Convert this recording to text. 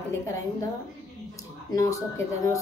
लेकर आई हूँ दवा 900 के।